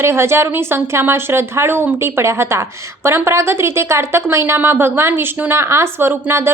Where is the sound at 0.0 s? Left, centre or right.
Right.